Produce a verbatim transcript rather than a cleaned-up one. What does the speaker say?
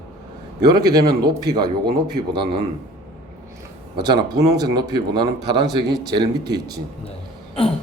요렇게 되면 높이가 요거 높이보다는, 맞잖아. 분홍색 높이보다는 파란색이 제일 밑에 있지. 네.